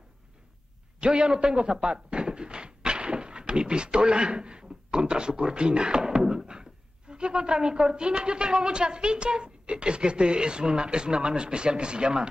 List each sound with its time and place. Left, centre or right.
1.0 s speech: right